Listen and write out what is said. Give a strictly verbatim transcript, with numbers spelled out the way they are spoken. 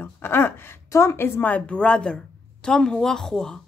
آه. Tom is my brother. توم هو أخوها.